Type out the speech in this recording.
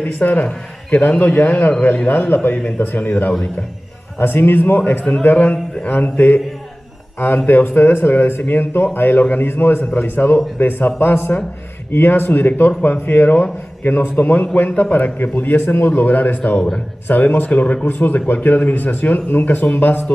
Realizara, quedando ya en la realidad la pavimentación hidráulica. Asimismo, extender ante ustedes el agradecimiento al organismo descentralizado de Sapasa y a su director Juan Figueroa, que nos tomó en cuenta para que pudiésemos lograr esta obra. Sabemos que los recursos de cualquier administración nunca son vastos.